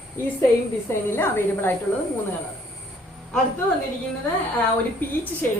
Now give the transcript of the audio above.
ഈ സെയിം ഡിസൈനിൽ അവൈലബിൾ ആയിട്ടുള്ളത് മൂന്ന് കളർ. അടുത്ത് വന്നിരിക്കുന്നത് ഒരു പീച്ച് ഷെയ്ഡ്.